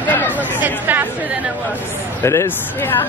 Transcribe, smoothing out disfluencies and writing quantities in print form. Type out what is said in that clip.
It's faster than it looks. It is? Yeah.